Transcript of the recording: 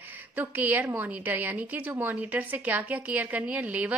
तो care monitor यानी कि जो मॉनिटर से क्या क्या केयर करनी है, लेवल।